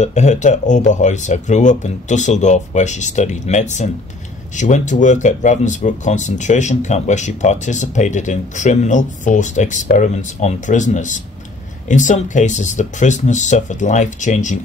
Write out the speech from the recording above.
Herta Oberheuser grew up in Dusseldorf, where she studied medicine. She went to work at Ravensbrück concentration camp, where she participated in criminal forced experiments on prisoners. In some cases, the prisoners suffered life-changing